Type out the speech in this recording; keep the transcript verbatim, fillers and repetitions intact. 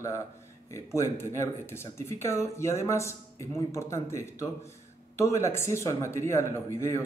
Eh, pueden tener este certificado y además, es muy importante esto, todo el acceso al material, a los videos,